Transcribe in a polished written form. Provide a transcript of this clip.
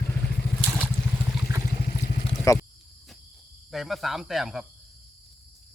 ครับ ได้มาสามแต้มครับ